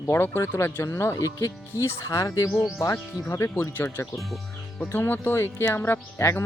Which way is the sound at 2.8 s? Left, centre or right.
Left.